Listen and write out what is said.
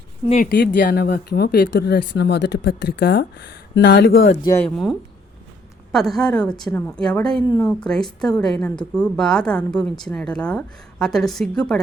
నేటి ధ్యానవాక్యము పేతురు రాసిన మొదటి పత్రిక 4వ అధ్యాయము 16వ వచనము. ఎవడైనను క్రైస్తవుడైనందుకు బాధ అనుభవించిన యెడల అతడు సిగ్గుపడక.